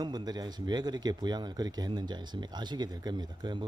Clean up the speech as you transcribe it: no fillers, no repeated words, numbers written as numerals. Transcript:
분들이 아니습니까? 왜 그렇게 부양을 그렇게 했는지 아니습니까? 아시게 될 겁니다. 그 뭐.